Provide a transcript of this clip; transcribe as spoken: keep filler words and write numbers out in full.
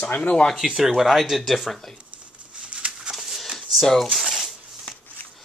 So I'm gonna walk you through what I did differently. So.